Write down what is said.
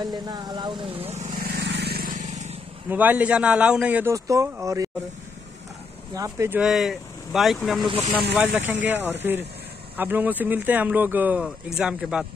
लेना अलाउ नहीं है, मोबाइल ले जाना अलाउ नहीं है दोस्तों। और यहाँ पे जो है बाइक में हम लोग अपना मोबाइल रखेंगे और फिर आप लोगों से मिलते हैं हम लोग एग्ज़ाम के बाद।